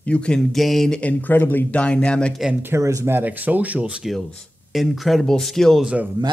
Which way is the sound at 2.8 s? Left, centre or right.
Right.